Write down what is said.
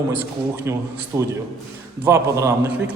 Кухню, студію. Два панорамних вікна.